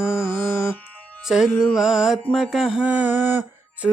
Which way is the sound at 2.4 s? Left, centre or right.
Centre.